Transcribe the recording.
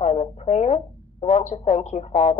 Time of prayer. We want to thank you, Father.